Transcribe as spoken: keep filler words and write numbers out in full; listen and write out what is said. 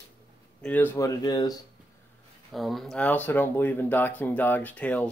It is what it is. Um, I also don't believe in docking dogs' tails.